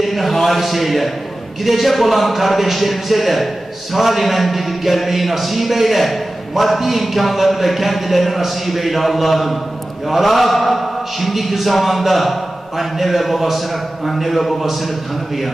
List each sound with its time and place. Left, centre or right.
0.0 s a man's voice: centre